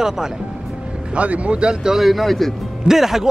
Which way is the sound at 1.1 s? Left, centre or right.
Right.